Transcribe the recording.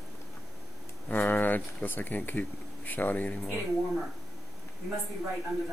Alright, I guess I can't keep shouting anymore. It's getting warmer. We must be right under the